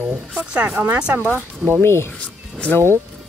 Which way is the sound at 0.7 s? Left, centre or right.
Right.